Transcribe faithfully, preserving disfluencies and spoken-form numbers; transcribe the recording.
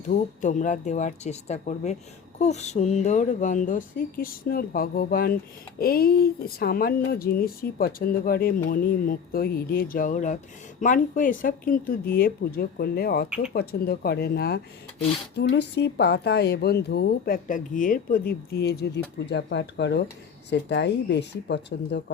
ধূপ তোমরা দেওয়ার চেষ্টা করবে, খুব সুন্দর গন্ধ। শ্রীকৃষ্ণ ভগবান এই সামান্য জিনিসই পছন্দ করে। মণি, মুক্ত, হিরে, জহরত, মাণিক্য এসব কিন্তু দিয়ে পুজো করলে অত পছন্দ করে না। এই তুলসী পাতা এবং ধূপ একটা ঘিয়ের প্রদীপ দিয়ে যদি পূজা পাঠ করো, সেটাই বেশি পছন্দ করে।